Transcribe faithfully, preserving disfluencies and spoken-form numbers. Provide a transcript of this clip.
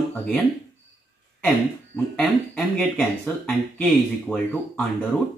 Again m, mug m m get cancel and k is equal to under root.